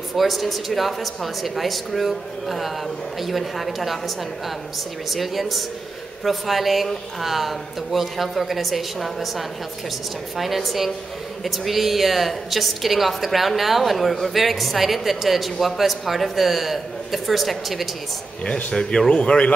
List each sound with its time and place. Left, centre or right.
0.1 s speech: centre
5.1 s speech: centre
18.7 s a man's voice: centre